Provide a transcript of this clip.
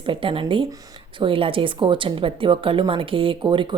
పెట్టానండి. సో ఇలా చేసుకోవచ్చండి ప్రతి ఒక్కళ్ళు. మనకి ఏ కోరిక.